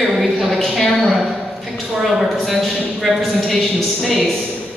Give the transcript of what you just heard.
We have a camera pictorial representation of space.